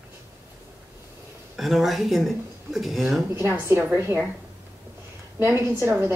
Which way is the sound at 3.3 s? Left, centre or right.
Right.